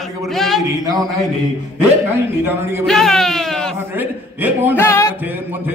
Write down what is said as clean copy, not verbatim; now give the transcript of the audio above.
80, now 90, hit 90, down to give it 90, now 100, hit 110, 110.